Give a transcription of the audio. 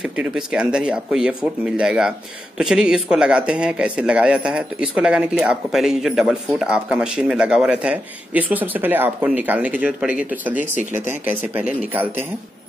50 rupees के अंदर ही आपको ये फुट मिल जाएगा। तो चलिए इसको लगाते हैं, कैसे लगाया जाता है। तो इसको लगाने के लिए आपको पहले ये जो डबल फुट आपका मशीन में लगा हुआ रहता है, इसको सबसे पहले आपको निकालने की जरूरत पड़ेगी। तो चलिए सीख लेते हैं कैसे पहले निकालते हैं।